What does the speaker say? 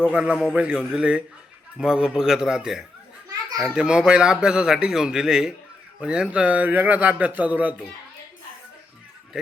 दोघांना मोबाईल घेऊन दिले, मग बघत राहते. आणि ते मोबाईल अभ्यासासाठी घेऊन दिले, पण यांचा वेगळाच अभ्यास चालू राहतो.